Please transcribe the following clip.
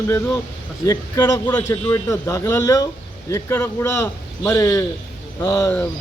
లేదు. ఎక్కడ కూడా చెట్లు పెట్టిన దాఖలాలు లేవు. ఎక్కడ కూడా మరి.